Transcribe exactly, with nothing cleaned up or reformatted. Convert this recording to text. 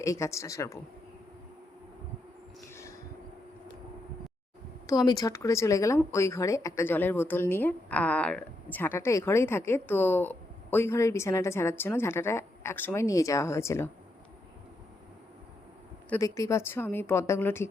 এই কাজটা সারবো। তো আমি ঝট করে চলে গেলাম ওই ঘরে একটা জলের বোতল নিয়ে, আর ঝাঁটাটা এ ঘরেই থাকে, তো ওই ঘরের বিছানাটা ঝাড়ার জন্য ঝাঁটাটা একসময় নিয়ে যাওয়া হয়েছিল। তো দেখতেই পাচ্ছ আমি পর্দাগুলো ঠিক।